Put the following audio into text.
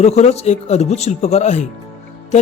खरोखरच एक अद्भुत शिल्पकार आहे.